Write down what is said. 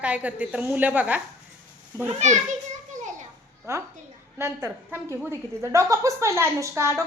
काय करते तर मुलं बघा भरपूर. हा? नंतर थांब की, होऊ दे की तिथं. डोकं पुस पहिला अनुष्का. डोकं.